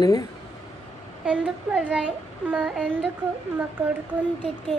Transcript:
ఎందుకు మా కొడుకుని తిట్టి?